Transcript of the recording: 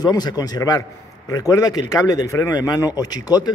Vamos a conservar. Recuerda que el cable del freno de mano o chicote